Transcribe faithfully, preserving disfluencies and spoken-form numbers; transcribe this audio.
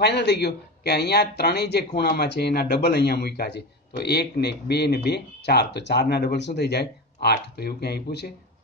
Final થઈ ગયું કે અહીંયા ત્રણેય જે ખૂણામાં છે એના ડબલ અહીંયા મૂક્યા છે, તો એક ને એક બે ને બે ચાર, તો ચારના ડબલ શું થઈ જાય? આઠ. તો એવું ક્યાં આપ્યું છે?